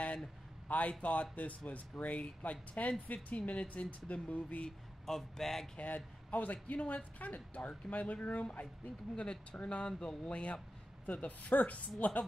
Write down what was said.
I thought this was great. Like 10, 15 minutes into the movie of Baghead, I was like, you know what? It's kind of dark in my living room. I think I'm going to turn on the lamp to the first level.